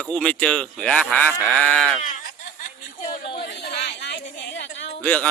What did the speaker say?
คู่ไม่เจอ ฮ่าฮ่าฮ่า เลือกเอา.